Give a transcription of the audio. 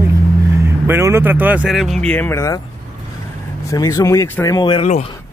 Bueno, uno trató de hacer un bien, ¿verdad? Se me hizo muy extremo verlo.